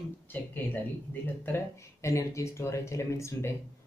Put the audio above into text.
Check ചെയ്താൽ ഇതിൽ എത്ര energy storage elements ഉണ്ട്?